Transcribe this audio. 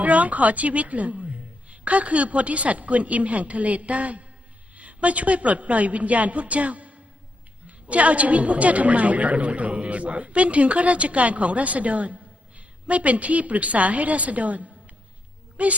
ร้องขอชีวิตเหรอ ข้าคือโพธิสัตว์กวนอิมแห่งทะเลใต้ มาช่วยปลดปล่อยวิญญาณพวกเจ้า จะเอาชีวิตพวกเจ้าทำไม เป็นถึงข้าราชการของราษฎร ไม่เป็นที่ปรึกษาให้ราษฎร ไม่